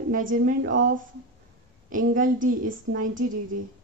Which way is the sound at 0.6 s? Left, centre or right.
Right.